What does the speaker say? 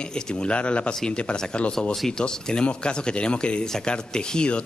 Estimular a la paciente para sacar los ovocitos. Tenemos casos que tenemos que sacar tejido.